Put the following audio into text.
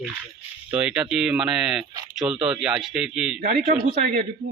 তো এটা কি মানে চলতো কি আজ থেকে কি? गाड़ी कब घुसाई गया डिपो?